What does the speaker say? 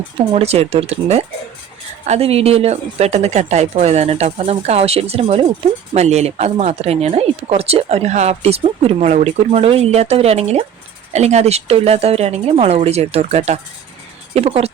ഉപ്പും കൂടി ചേർത്ത് കൊടുത്തിട്ടുണ്ട്. അത് വീഡിയോയിൽ പെട്ടെന്ന് കട്ടായി പോയതാണ് കേട്ടോ. അപ്പോൾ നമുക്ക് ആവശ്യാനുസരണം പോലെ ഉപ്പും മല്ലിയിലയും അത് മാത്രം തന്നെയാണ്. ഇപ്പോൾ കുറച്ച് ഒരു ഹാഫ് ടീസ്പൂൺ കുരുമുളക് പൊടി. കുരുമുളക് പൊടി ഇല്ലാത്തവരാണെങ്കിൽ അല്ലെങ്കിൽ അത് ഇഷ്ടമില്ലാത്തവരാണെങ്കിൽ മുളക് പൊടി ചേർത്ത് കൊടുക്കുക കേട്ടോ. ഇപ്പോൾ കുറച്ച്.